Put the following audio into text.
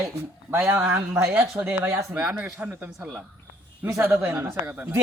ভাই, ভাই 100 দিয়ে ভাই আছেন। ভাই আপনাকে সামনে তো আমি ছাড়লাম। মিছা তো কইেন না। মিছা কথা না।